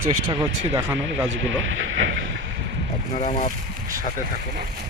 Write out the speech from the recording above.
চেষ্টা করছি দেখানোর গাছগুলো, আপনারা আমার সাথে থাকুন।